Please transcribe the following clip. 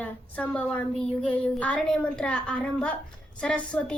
ಸಂಭವಾಂಬಿ ಯುಗೆ ಯುಗೆ. ಆರನೇ ಮಂತ್ರ ಆರಂಭ. ಸರಸ್ವತಿ.